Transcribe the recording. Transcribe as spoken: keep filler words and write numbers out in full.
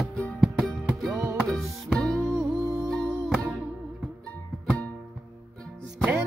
You're as smooth as